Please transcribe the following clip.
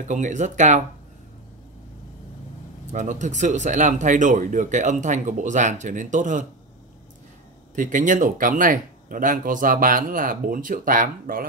Công nghệ rất cao và nó thực sự sẽ làm thay đổi được cái âm thanh của bộ dàn trở nên tốt hơn. Thì cái nhân ổ cắm này nó đang có giá bán là 4,8 triệu, đó là.